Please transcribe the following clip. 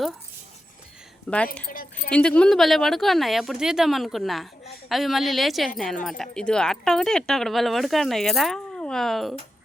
But ఇంతకుముందు భలే పడుకున్నాయి, అప్పుడు తీద్దాం అనుకున్నా, అవి మళ్ళీ లేచేసినాయి అనమాట. ఇది అట్ట ఒకటి ఇట్ట ఒకటి భలే పడుకున్నాయి కదా. వావ్.